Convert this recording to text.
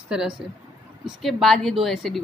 तरह से। इसके बाद ये दो ऐसे।